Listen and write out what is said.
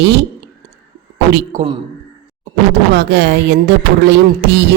குறிக்கும். பொதுவாக எந்த பொருளையும் தீயில்.